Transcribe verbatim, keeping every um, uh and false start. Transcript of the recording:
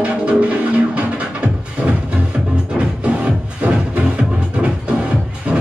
(no speech)